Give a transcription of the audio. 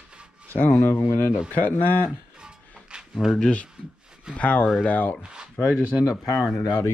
So I don't know if I'm going to end up cutting that or just power it out. Probably just end up powering it out.